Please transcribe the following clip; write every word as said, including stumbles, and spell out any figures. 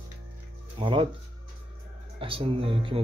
Malade أحسن كيما.